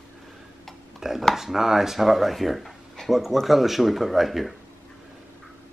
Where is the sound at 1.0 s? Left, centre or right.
Centre.